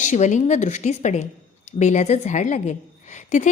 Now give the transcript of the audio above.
शिवलिंग दृष्टीस पडेल, बेलाचं झाड लागेल. तिथे.